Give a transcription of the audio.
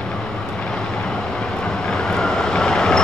(no speech)